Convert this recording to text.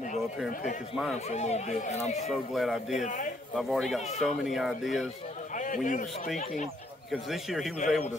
Gonna go up here and pick his mind for a little bit, and I'm so glad I did. I've already got so many ideas when you were speaking, because this year he was able to